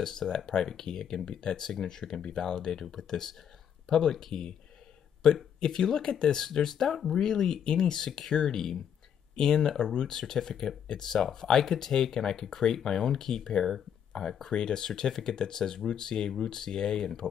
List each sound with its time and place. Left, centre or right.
0.0 s speech: centre
5.9 s speech: left